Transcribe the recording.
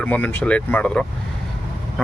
2-3 ನಿಮಿಷ ಲೇಟ್ ಮಾಡಿದ್ರು.